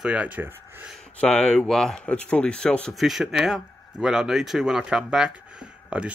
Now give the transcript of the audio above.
VHF. So it's fully self-sufficient now. When I need to, when I come back, I just